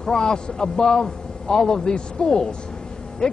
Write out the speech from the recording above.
Across above all of these spools. It